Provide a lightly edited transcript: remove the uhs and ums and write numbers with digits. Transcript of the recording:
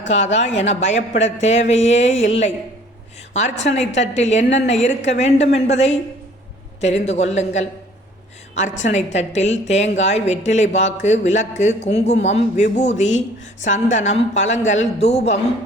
நடக்காதா என பயப்பட தேவையே இல்லை. அர்ச்சனை தட்டில் என்னென்ன இருக்க வேண்டும் என்பதை தெரிந்து கொள்ளுங்கள். அர்ச்சனை தட்டில் தேங்காய், வெற்றிலை பாக்கு, விளக்கு, குங்குமம், விபூதி, சந்தனம், பழங்கள், தூபம்.